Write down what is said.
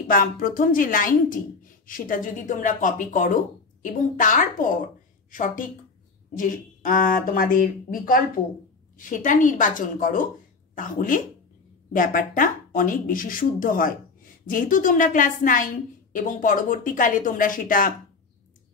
বা প্রথম যে লাইনটি সেটা যদি তোমরা কপি করো এবং তারপর সঠিক যে তোমাদের বিকল্প সেটা নির্বাচন করো, তাহলে ব্যাপারটা অনেক বেশি শুদ্ধ হয়। যেহেতু তোমরা ক্লাস 9 এবং পরবর্তীকালে তোমরা সেটা